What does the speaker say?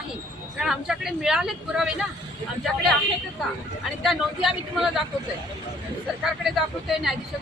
नाही, कारण आमच्याकडे मिळालेत पुरावे ना, आमच्याकडे आहेत आता आणि त्या नोंदी आम्ही तुम्हाला दाखवतोय, सरकारकडे दाखवतोय, न्यायाधीश.